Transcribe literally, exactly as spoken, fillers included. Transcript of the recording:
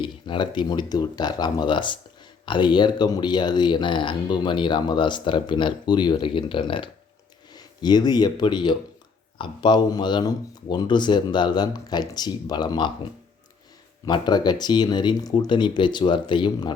நடத்தி முடித்து விட்டார் ராமதாஸ். அதை ஏற்க முடியாது என அன்புமணி ராமதாஸ் தரப்பினர் கூறி வருகின்றனர். எது எப்படியோ அப்பாவும் மகனும் ஒன்று சேர்ந்தால்தான் கட்சி பலமாகும். மற்ற கட்சியினரின் கூட்டணி பேச்சுவார்த்தையும்.